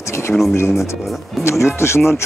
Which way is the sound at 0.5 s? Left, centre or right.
Left.